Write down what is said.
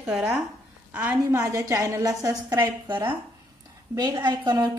करा आणि माझ्या चॅनलला सबस्क्राईब करा. बेल आयकॉनवर.